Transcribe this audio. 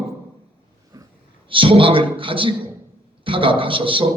소망을 가지고 다가가셔서.